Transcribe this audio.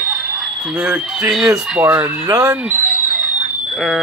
Comedic genius, bar none.